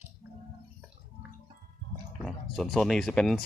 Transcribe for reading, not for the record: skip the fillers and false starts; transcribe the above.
นะส่วนโซนนี้จะเป็น